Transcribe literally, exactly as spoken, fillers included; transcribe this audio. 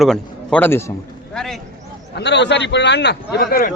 Photo తీస్తాం. అందరూ ఒకసారి ఇప్పుడు అన్న.